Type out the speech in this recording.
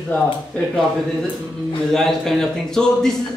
The aircraft with missile kind of thing. So this is